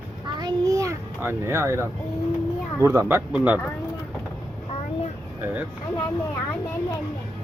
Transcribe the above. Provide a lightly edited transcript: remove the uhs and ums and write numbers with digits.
Anne. Anneye ayran. Anne. Buradan bak, bunlardan. Anne. Anne. Evet. Anne. Anne. Anne. Anne.